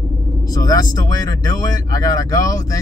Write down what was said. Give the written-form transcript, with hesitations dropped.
So that's the way to do it. I gotta go.